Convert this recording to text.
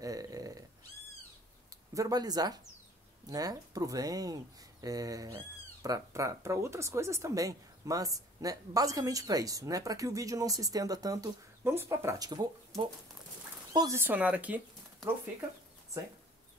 Verbalizar, né, pro vem, para outras coisas também, mas, né, basicamente para isso, né, para que o vídeo não se estenda tanto, vamos para a prática. Eu vou posicionar aqui, Row fica, senta.